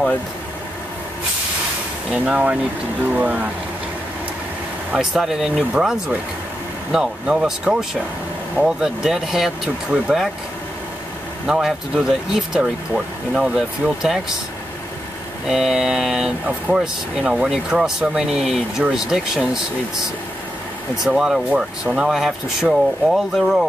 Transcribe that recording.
And now I need to do, I started in New Brunswick, no, Nova Scotia, all the deadhead to Quebec. Now I have to do the EFTA report, you know, the fuel tax. And of course, you know, when you cross so many jurisdictions, it's a lot of work. So now I have to show all the roads.